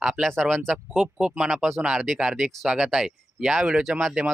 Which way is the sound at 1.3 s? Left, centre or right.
Centre.